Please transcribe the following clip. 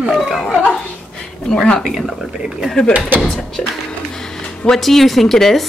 Oh my gosh. And we're having another baby. I better pay attention. What do you think it is?